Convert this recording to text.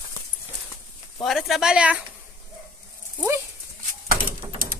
Bora trabalhar. Ui!